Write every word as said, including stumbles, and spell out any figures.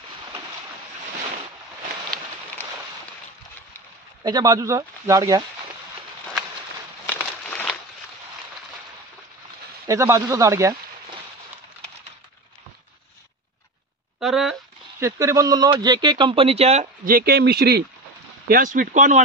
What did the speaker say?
त्याच्या बाजूचं झाड घ्या, त्याच्या बाजूचं झाड घ्या. तर शेतकरी बंधूंनो, जे के कंपनीच्या जे के मिश्री या स्वीटकॉर्न.